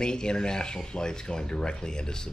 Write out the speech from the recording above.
Any international flights going directly into Cebu.